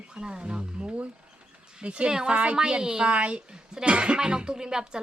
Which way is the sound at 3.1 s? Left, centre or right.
Right.